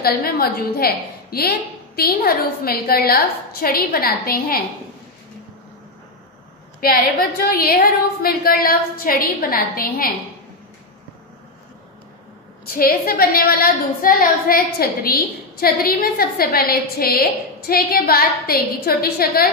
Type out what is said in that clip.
शक्ल में मौजूद है। ये तीन हरूफ मिलकर लफ्ज छड़ी बनाते हैं। प्यारे बच्चों, ये हरूफ मिलकर लफ्ज छड़ी बनाते हैं। छे से बनने वाला दूसरा लफ्ज है छतरी। छतरी में सबसे पहले छे, छे के बाद ते की छोटी शक्ल।